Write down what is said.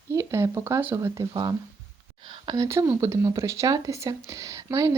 І показувати вам. А на цьому будемо прощатися. Маю